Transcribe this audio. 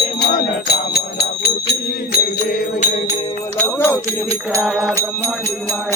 मन कामना पूर्ती जय देव जय देव. लवलवती विक्राळा ब्रह्मांडी माया.